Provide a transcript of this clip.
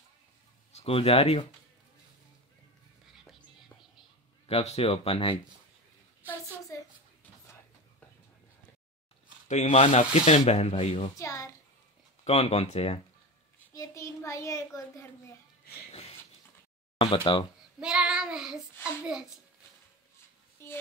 School जा रही हो? कब से ओपन है? परसों से। तो ईमान, आप कितने बहन भाई हो? 4। कौन कौन से हैं? ये 3 भाई हैं, एक और घर में है। बताओ। मेरा नाम है अब्दुल हसीब।